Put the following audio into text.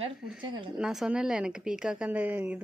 நான் சொன்னேன்ல எனக்கு பீகாக் அந்த இது.